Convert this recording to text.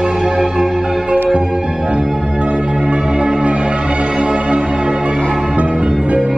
(no speech)